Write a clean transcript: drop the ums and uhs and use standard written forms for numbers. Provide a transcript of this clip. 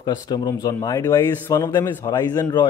Custom ROMs on my device. One of them is HorizonDroid.